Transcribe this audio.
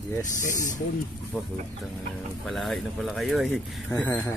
Yes. Ipon. Putang, palahi na pala kayo eh.